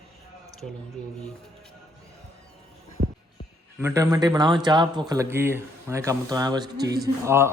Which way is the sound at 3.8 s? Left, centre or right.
Centre.